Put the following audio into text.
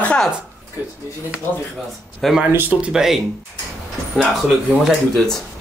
Hij gaat. Kut, nu is hij net de brandweer gebeld. Hé, maar nu stopt hij bij 1. Nou, gelukkig jongens, hij doet het.